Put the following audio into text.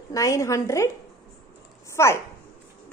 905.